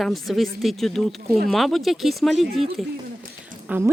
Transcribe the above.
Там свистить у дудку, мабуть, якісь малі діти. А ми